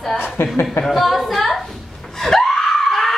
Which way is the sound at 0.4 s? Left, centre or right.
Left.